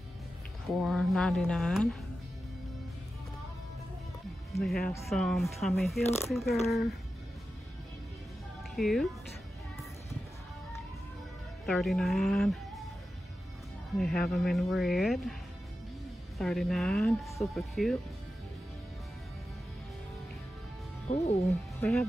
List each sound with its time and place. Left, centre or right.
0.8 s speech: centre
4.5 s speech: centre
8.7 s speech: centre
11.6 s speech: centre
14.2 s speech: centre
16.3 s speech: centre
21.1 s speech: centre
21.5 s speech: centre